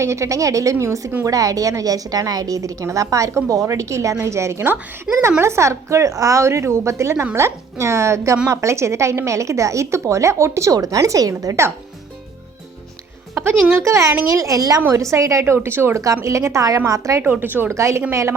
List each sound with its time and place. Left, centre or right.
0.0 s a woman's voice: right
5.1 s a woman's voice: centre
5.4 s speech: right
13.7 s a woman's voice: right
17.2 s speech: right
17.7 s speech: right